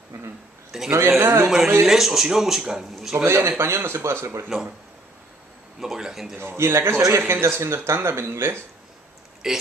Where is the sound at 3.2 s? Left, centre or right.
Right.